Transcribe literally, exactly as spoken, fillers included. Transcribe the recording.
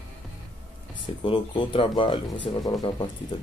Você colocou o trabalho, você vai colocar a partida.